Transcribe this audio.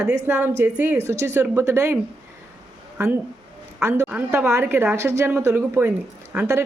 నదీ స్నానం చేసి శుచిశుభ్రుడై అంత వారికి రాక్షస జన్మ తొలగిపోయింది.